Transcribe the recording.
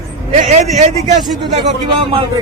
এদিকে শুধু দেখো কিভাবে মাল।